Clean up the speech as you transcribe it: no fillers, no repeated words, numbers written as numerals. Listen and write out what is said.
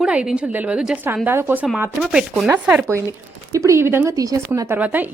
కూడా 5 ఇంచులు తెలియదు, జస్ట్ అందాజ కోసం మాత్రమే పెట్టుకున్నా సరిపోయింది. ఇప్పుడు ఈ విధంగా తీసేసుకున్న తర్వాత